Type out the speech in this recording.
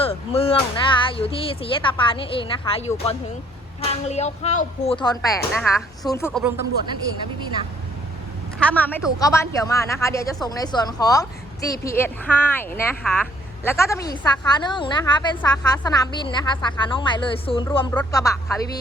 เมืองนะคะ อยู่ที่สี่แยกตาปานี่เองนะคะ อยู่ก่อนถึงทางเลี้ยวเข้าภูทร8นะคะ ศูนย์ฝึกอบรมตำรวจนั่นเองนะพี่ๆนะ ถ้ามาไม่ถูกก็บ้านเขียวมานะคะ เดี๋ยวจะส่งในส่วนของ GPS ให้นะคะ แล้วก็จะมีอีกสาขาหนึ่งนะคะ เป็นสาขาสนามบินนะคะ สาขาน้องใหม่เลย ศูนย์รวมรถกระบะค่ะพี่